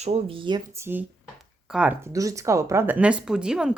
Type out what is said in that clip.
Що є в цій карті? Дуже цікаво, правда? Несподіванка.